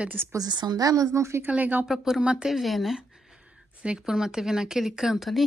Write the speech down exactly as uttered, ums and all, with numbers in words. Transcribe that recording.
A disposição delas não fica legal pra pôr uma T V, né? Teria que pôr uma T V naquele canto ali.